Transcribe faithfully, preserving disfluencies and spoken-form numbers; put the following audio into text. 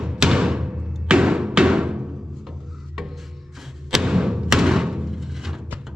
(no speech)